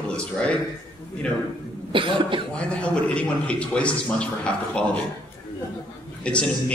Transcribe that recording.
Right? You know, why the hell would anyone pay twice as much for half the quality? It's an